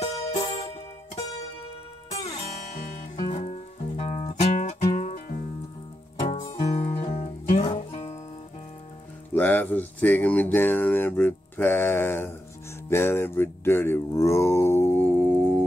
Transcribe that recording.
Life is taking me down every path, down every dirty road.